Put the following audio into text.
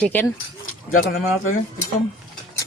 Chicken. Diyan ka naman natin eh. Itom.